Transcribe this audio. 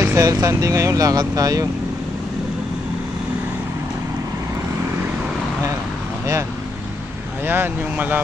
Dahil Sunday ngayon, lakad tayo. Ayan, ayan. Ayan yung